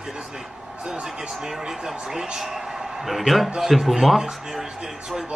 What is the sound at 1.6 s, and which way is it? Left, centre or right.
Speech, centre.